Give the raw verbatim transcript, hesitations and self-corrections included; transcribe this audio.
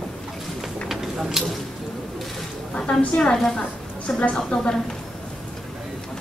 Pak Tamsil ada Pak, sebelas Oktober.